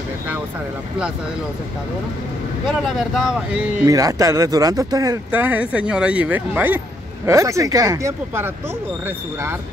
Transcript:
¿Verdad? O sea, de la plaza de los Sentaderos. Pero la verdad... Mira, hasta el restaurante está el señor allí, ¿ves? Vaya. O sea, que hay tiempo para todo, restaurar.